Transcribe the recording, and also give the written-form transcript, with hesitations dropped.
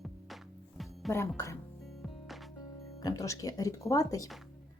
Беремо крем. Крем трошки рідкуватий.